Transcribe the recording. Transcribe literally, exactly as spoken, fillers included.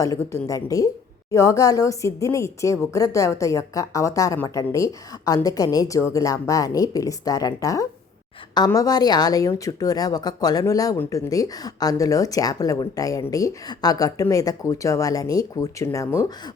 కలుగుతుందండి. యోగాలో సిద్ధిని ఇచ్చే ఉగ్రదేవత యొక్క అవతారమటండి. అందుకనే జోగులాంబ అని పిలుస్తారంట. అమ్మవారి ఆలయం చుట్టూరా ఒక కొలనులా ఉంటుంది. అందులో చేపలు ఉంటాయండి. ఆ గట్టు మీద కూర్చోవాలని కూర్చున్నాము.